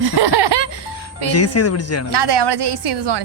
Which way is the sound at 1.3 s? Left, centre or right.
Left.